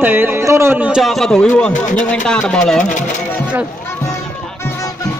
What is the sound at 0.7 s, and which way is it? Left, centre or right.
Speech, centre.